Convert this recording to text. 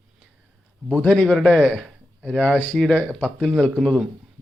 ബുധൻ ഇവരുടെ രാശിയുടെ 10-ൽ നിൽക്കുന്നതും.